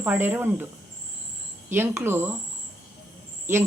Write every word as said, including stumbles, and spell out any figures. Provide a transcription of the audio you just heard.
ಪಾಡೆರೆ ಉಂಡು. ಎಂಕ್ಲು.